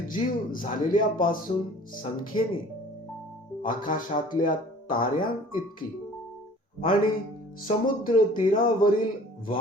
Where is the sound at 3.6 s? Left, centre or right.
Left.